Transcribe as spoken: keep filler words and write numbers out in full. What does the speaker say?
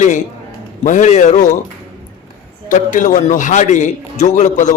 ಮಹಿಳೆಯರು ತೊಟ್ಟಿಲವನ್ನು ಹಾಡಿ ಜೋಗುಳ ಪದ.